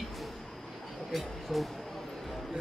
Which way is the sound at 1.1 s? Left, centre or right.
Centre.